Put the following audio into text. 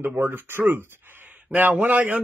The word of truth. Now, when I